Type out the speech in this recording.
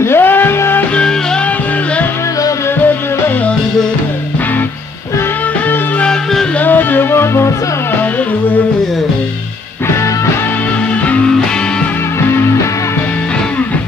Yeah, let me love you, let me love you, let me love you, baby. Please let me love you one more time anyway.